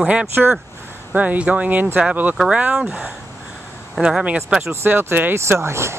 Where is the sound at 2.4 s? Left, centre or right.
Centre.